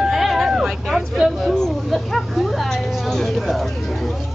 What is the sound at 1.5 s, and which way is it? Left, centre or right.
Speech, centre.